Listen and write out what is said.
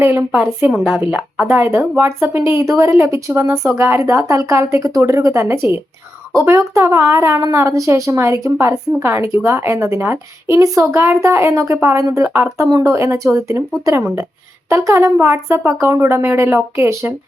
പരസ്യമുണ്ടാവില്ല. അതായത് വാട്സപ്പിന്റെ ഇതുവരെ ലഭിച്ചു വന്ന സ്വകാര്യത തൽക്കാലത്തേക്ക് തുടരുക തന്നെ ചെയ്യും. ഉപയോക്താവ് ആരാണെന്ന് അറിഞ്ഞ ശേഷമായിരിക്കും പരസ്യം കാണിക്കുക എന്നതിനാൽ ഇനി സ്വകാര്യത എന്നൊക്കെ പറയുന്നതിൽ അർത്ഥമുണ്ടോ എന്ന ചോദ്യത്തിനും ഉത്തരമുണ്ട്. തൽക്കാലം വാട്സപ്പ് അക്കൗണ്ട് ഉടമയുടെ ലൊക്കേഷൻ,